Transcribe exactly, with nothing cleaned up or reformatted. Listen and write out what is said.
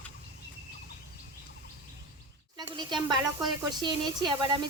মশলাগুলিকে আমি ভালো করে কষিয়ে নিয়েছি। এবার আমি